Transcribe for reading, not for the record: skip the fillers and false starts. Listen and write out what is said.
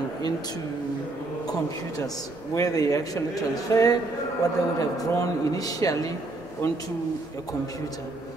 Into computers, where they actually transfer what they would have drawn initially onto a computer.